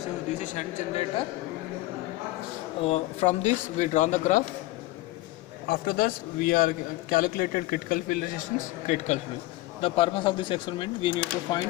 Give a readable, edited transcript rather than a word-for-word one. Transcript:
So this is shunt generator. From this we draw the graph. After this we are calculated critical field resistance, critical field. The purpose of this experiment, we need to find